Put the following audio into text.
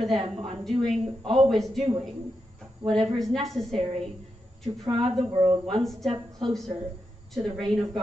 Them on doing, always doing, whatever is necessary to prod the world one step closer to the reign of God.